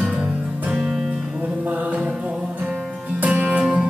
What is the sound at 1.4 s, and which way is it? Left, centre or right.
Music, right.